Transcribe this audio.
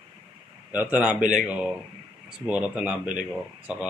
Pero ito nabili ko, mas mura ito nabili ko. Saka